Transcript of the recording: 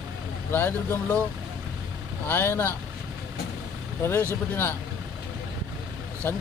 రాయదుర్గంలో ఆయన ప్రవేశపెట్టిన.